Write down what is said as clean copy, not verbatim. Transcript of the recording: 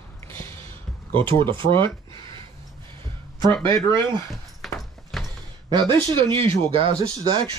Go toward the front bedroom. Now this is unusual, guys. This is